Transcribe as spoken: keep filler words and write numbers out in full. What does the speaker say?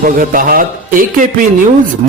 बघत आहात AKP news.